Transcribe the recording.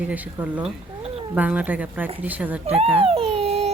জিজ্ঞাসা করলো, বাংলা টাকা প্রায় 30,000 টাকা।